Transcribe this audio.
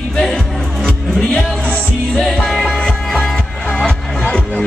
Nobody else to see this.